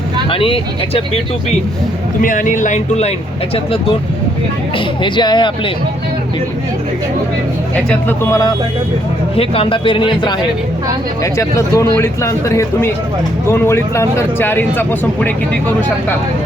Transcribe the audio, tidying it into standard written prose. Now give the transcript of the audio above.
आणि याच्या B to be तुम्ही आणि line to line याच्यातलं दोन हे जे आहे आपले, याच्यातलं तुम्हाला हे कांदा पेरणी यंत्र आहे. याच्यातलं दोन ओळीतलं अंतर, हे तुम्ही दोन ओळीतलं अंतर 4 इंचापासून पुढे किती करू शकता.